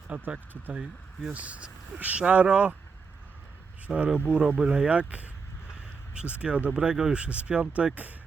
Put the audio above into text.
A tak tutaj jest szaro, szaro, buro, byle jak. Wszystkiego dobrego, już jest piątek.